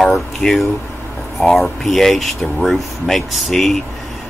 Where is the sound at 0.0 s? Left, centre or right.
Centre.